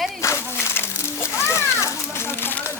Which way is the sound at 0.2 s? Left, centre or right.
Left.